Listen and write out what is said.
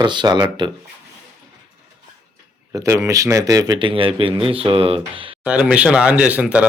Alert అయితే machine అయితే fitting అయిపోయింది. సో ఒకసారి మిషన్ ఆన్ చేసిన తర్వాత.